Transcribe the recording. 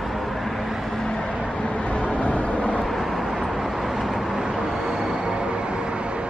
(no speech)